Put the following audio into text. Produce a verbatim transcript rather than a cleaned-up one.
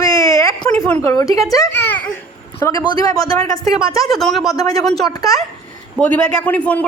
এক্ষুনি ফোন করবো, ঠিক আছে? তোমাকে বৌদি ভাই বদ্দা ভাইয়ের কাছ থেকে বাঁচায় তো? তোমাকে বদ্দা ভাই যখন চটকায়, বৌদি ভাইকে এখনই ফোন।